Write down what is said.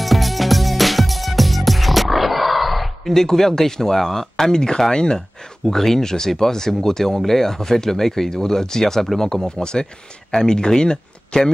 Une découverte griffe noire, hein. Amit Green, ou Green, je sais pas, c'est mon côté anglais. En fait, le mec, il doit dire simplement comme en français. Amit Green, Camus.